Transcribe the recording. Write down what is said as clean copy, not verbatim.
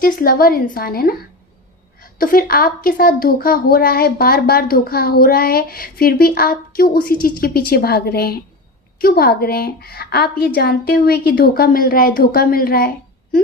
Lover इंसान है ना, तो फिर आपके साथ धोखा हो रहा है, बार बार धोखा हो रहा है, फिर भी आप क्यों उसी चीज़ के पीछे भाग रहे हैं? क्यों भाग रहे हैं? आप ये जानते हुए कि धोखा मिल रहा है, धोखा मिल रहा है।